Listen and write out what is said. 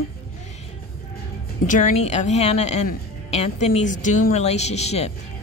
Journey of Hannah and Anthony's doomed relationship.